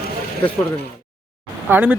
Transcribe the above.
Export करने. आणि.